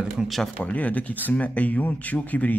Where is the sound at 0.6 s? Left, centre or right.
Centre.